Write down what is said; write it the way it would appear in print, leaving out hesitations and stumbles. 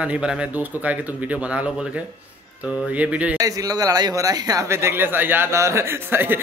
नहीं बनाया, मैं दोस्त को कहा कि तुम वीडियो बना लो बोल के। तो ये वीडियो इन लोगों का लड़ाई हो रहा है यहाँ पे, देख लिया सैयाद और।